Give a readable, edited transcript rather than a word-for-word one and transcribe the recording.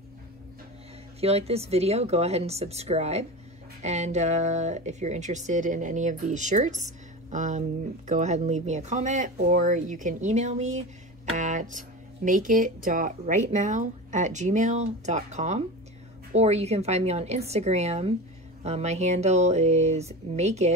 If you like this video, go ahead and subscribe. And if you're interested in any of these shirts, go ahead and leave me a comment, or you can email me at makeit.writemow@gmail.com, or you can find me on Instagram. My handle is